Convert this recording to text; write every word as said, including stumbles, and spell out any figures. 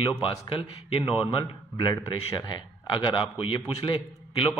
Kilo pascal ये normal blood pressure है। अगर आपको ये पूछ ले किलो।